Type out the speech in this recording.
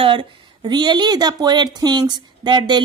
Really the poet thinks that they